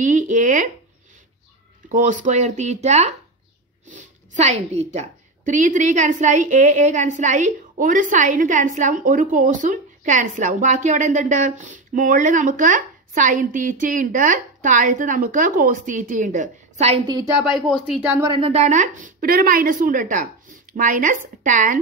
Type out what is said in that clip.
A cos square theta sine theta. 3 3 ക്യാൻസലായി, A A ക്യാൻസലായി, ഒരു സൈനും ക്യാൻസലാവും, ഒരു കോസും ക്യാൻസലാവും. ബാക്കി അവിടെ എന്തുണ്ട്? മുകളിൽ നമുക്ക് സൈൻ തീറ്റ ഉണ്ട്, താഴത്ത് നമുക്ക് കോസ് തീറ്റ ഉണ്ട്. Sine theta by cos theta എന്ന് പറയുന്നത് എന്താണ്? പിന്നെ ഒരു മൈനസും ഉണ്ട് കേട്ടോ, മൈനസ് ടാൻ.